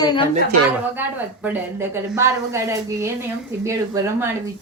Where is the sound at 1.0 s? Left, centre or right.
Centre.